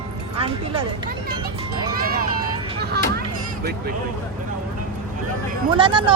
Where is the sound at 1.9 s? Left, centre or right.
Right.